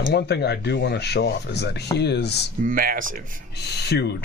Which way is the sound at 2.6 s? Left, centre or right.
Right.